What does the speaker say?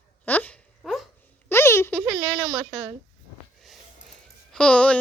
Ha? Huh? Mani, nana matan.